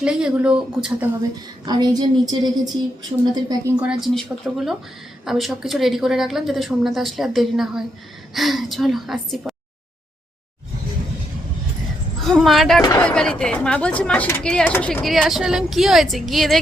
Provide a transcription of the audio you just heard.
আসলেই এগুলো গুছাতে হবে। আর এই যে নিচে রেখেছি সোমনাথের প্যাকিং করার জিনিসপত্রগুলো, আমি সব কিছু রেডি করে রাখলাম যাতে সোমনাথ আসলে আর দেরি না হয়। চলো আসছি। মা ডাকলো ওই বাড়িতে, মা বলছে মা শিগগিরই আসো শিগগিরই আসো। এলাম কি হয়েছে, গিয়ে।